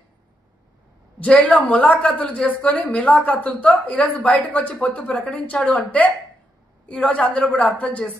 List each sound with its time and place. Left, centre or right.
1.2 s a woman's voice: centre